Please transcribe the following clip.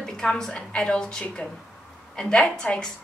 It becomes an adult chicken, and that takes